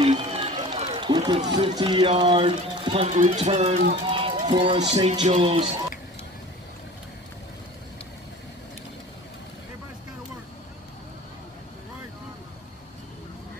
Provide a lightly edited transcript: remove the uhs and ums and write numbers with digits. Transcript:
With a 50-yard punt return for St. Joe's. Everybody's got to work.